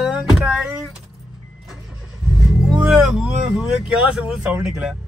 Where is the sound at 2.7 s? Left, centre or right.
Centre.